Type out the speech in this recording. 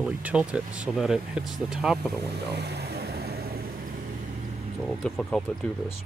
Really tilt it so that it hits the top of the window. It's a little difficult to do this.